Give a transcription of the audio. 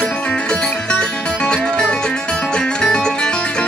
(no speech)